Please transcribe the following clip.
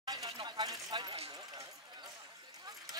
Ich noch keine Zeit.